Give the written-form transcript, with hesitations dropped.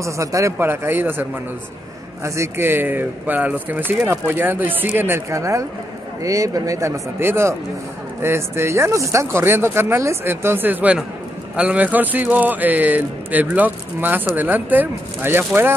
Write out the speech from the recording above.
A saltar en paracaídas, hermanos. Así que para los que me siguen apoyando y siguen el canal, permítanos tantito. Ya nos están corriendo, carnales. Entonces, bueno, a lo mejor sigo el vlog más adelante, allá afuera.